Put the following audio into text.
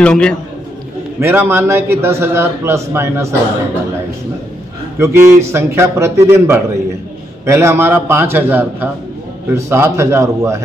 होंगे? मेरा मानना है कि 10,000 प्लस माइनस रहने वाला है इसमें, क्योंकि संख्या प्रतिदिन बढ़ रही है। पहले हमारा 5,000 था, फिर 7,000 हुआ है।